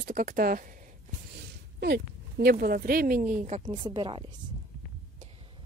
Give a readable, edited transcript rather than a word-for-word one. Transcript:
Что как-то, ну, не было времени, никак не собирались.